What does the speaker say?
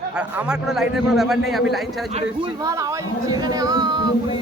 আর আমার কোনো লাইনের কোনো ব্যাপার নেই, আমি লাইন ছাড়া চলে এসেছি। ভুল ভাল আওয়াজ দিচ্ছি এখানে।